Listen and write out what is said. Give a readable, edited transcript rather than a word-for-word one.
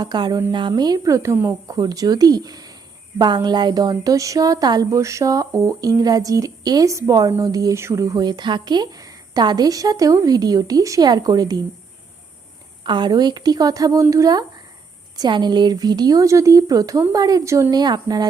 কারোর নামের প্রথম অক্ষর যদি বাংলায় দন্তস্ব, তালবস্য ও ইংরাজির এস বর্ণ দিয়ে শুরু হয়ে থাকে, তাদের সাথেও ভিডিওটি শেয়ার করে দিন। আরও একটি কথা বন্ধুরা, চ্যানেলের ভিডিও যদি প্রথমবারের জন্যে আপনারা